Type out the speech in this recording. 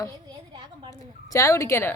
ചായ കുടിക്കാനാ?